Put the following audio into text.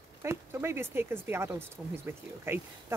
Okay, so maybe as thick as the adult's thumb who's with you, okay?